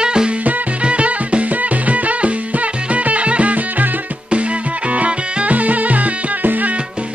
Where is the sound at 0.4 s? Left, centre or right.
Right.